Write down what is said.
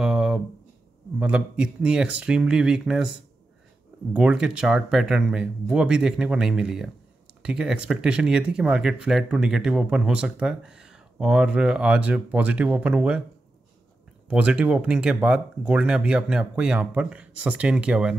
मतलब इतनी extremely weakness gold के चार्ट पैटर्न में वो अभी देखने को नहीं मिली है। ठीक है, एक्सपेक्टेशन ये थी कि market flat to negative open हो सकता है और आज पॉजिटिव ओपन हुआ है। पॉजिटिव ओपनिंग के बाद गोल्ड ने अभी अपने आप को यहाँ पर सस्टेन किया हुआ है।